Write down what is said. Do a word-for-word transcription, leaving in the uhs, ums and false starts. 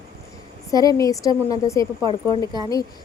సరే, మీ ఇష్టం ఉన్నంతసేపు పడుకోండి, కానీ.